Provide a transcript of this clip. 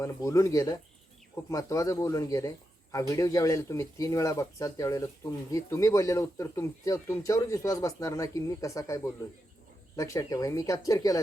बोलून गेलं, खूप महत्त्वाचं बोलून गेले. हा व्हिडिओ ज्या वेळेला तुम्ही 3 वेळा बघचाल त्यावेळेला तुम्ही बोललेलं उत्तर तुमच्यावरच विश्वास बसणार ना की मी कसा काय बोललो. लक्षात ठेवा, हे मी कॅप्चर केला.